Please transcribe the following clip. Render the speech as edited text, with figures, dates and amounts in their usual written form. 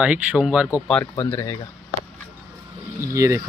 साप्ताहिक सोमवार को पार्क बंद रहेगा। ये देखो।